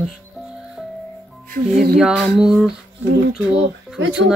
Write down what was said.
Şu Bir yağmur bulutu, fırtına.